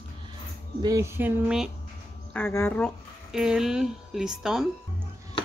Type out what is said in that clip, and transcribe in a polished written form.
Déjenme agarro el listón.